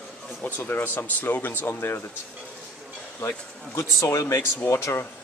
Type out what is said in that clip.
And also there are some slogans on there that, like, good soil makes water.